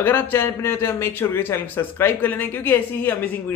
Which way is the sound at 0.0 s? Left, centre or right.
Left.